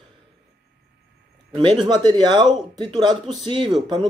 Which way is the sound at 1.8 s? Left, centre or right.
Centre.